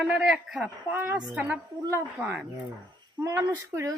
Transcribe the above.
একখানা পাঁচখানা পোলা পান মানুষ করে।